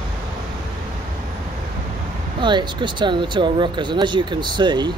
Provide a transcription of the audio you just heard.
Hi, it's Chris Tanner, the Two Old Rockers, and as you can see,